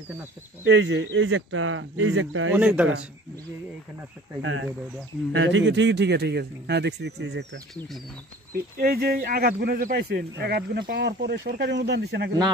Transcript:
এই যে একটা, এই যে একটা, অনেক দাগ আছে। হ্যাঁ, ঠিক ঠিক ঠিক আছে, ঠিক আছে, হ্যাঁ দেখছি দেখছি, এই যে একটা। এই যে আঘাত গুণে যে পাইছেন, আঘাত গুণে পাওয়ার পরে সরকারি অনুদান দিচ্ছে নাকি? না।